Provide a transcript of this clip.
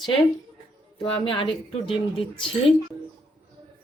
তো আমি আরেকটু ডিম দিচ্ছি।